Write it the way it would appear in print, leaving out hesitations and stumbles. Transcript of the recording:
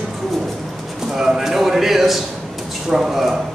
Cool. I know what it is. It's from